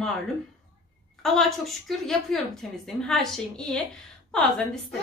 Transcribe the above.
Malum. Allah'a çok şükür yapıyorum temizliğimi. Her şeyim iyi. Bazen de ister.